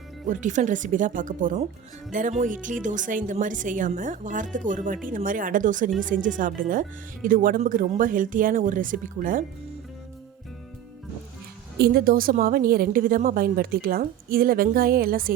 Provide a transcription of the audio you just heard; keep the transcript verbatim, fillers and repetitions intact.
ஒரு tiffin recipe தான் பார்க்க போகிறோம். தினமும் இட்லி, தோசை இந்த மாதிரி செய்யாமல் வாரத்துக்கு ஒரு வாட்டி இந்த மாதிரி அடை தோசை நீங்கள் செஞ்சு சாப்பிடுங்க. இது உடம்புக்கு ரொம்ப ஹெல்த்தியான ஒரு ரெசிபி கூட. இந்த தோசை மாவை நீங்கள் ரெண்டு விதமாக பயன்படுத்திக்கலாம். இதில் வெங்காயம் எல்லாம்.